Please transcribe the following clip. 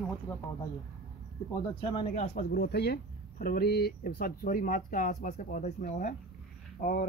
हो चुका पौधा। ये पौधा 6 महीने के आसपास ग्रोथ है। ये फरवरी सॉरी मार्च का आसपास का पौधा इसमें वो है। और।